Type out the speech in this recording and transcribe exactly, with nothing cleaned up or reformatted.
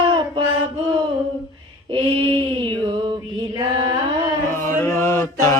পাবো এই অভিলাষ।